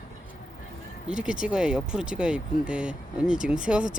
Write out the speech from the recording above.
이렇게 찍어야, 옆으로 찍어야 이쁜데 언니 지금 세워서.